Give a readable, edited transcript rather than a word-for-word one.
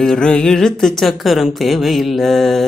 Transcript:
இழுத்து சக்கரம் தேவையில்லை.